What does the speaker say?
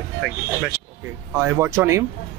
Thank you. Best. Okay. Hi, what's your name?